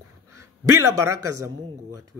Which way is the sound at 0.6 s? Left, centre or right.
Right.